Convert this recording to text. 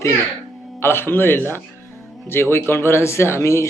আলহামদুলিল্লাহ যে ওই কনফারেন্সে আমি